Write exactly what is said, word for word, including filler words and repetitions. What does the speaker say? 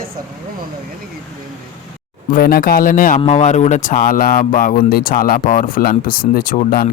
వెనకాలనే అమ్మవారు కూడా చాలా బాగుంది, చాలా పవర్ఫుల్ అనిపిస్తుంది చూడడానికి.